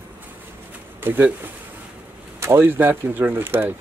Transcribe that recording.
Like that. All these napkins are in this bag.